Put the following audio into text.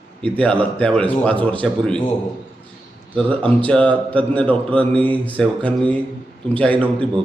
इथे आलात त्यावेळेस 5 वर्षापूर्वी. हो हो. तर आमच्या तज्ज्ञ डॉक्टरांनी, सेवकांनी तुमची आई नव्हती.